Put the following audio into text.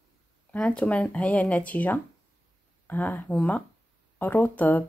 ها أنتم هي النتيجة، ها هما رطب.